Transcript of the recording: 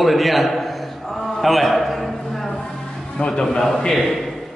In here. Oh, How are? No dumbbell, okay.